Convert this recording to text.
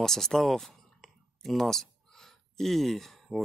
Составов у нас. И, в